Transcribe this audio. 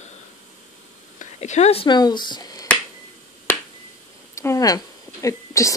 It kind of smells, I don't know, it just